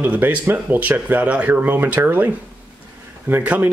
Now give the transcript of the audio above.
To the basement, we'll check that out here momentarily. And then coming